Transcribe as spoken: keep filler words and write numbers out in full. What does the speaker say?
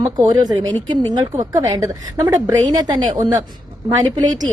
നമുക്ക് ഓരോരുത്തരും, എനിക്കും നിങ്ങൾക്കും ഒക്കെ വേണ്ടത് നമ്മുടെ ബ്രെയിനെ തന്നെ ഒന്ന് മാനിപ്പുലേറ്റ്.